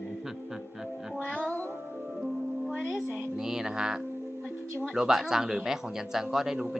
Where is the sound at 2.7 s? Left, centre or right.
Right.